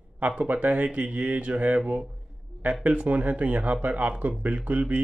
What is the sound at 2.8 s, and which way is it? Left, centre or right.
Speech, right.